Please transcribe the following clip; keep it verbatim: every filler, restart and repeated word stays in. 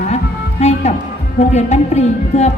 ให้กับโรงเรียนบ้านปริงเพื่อ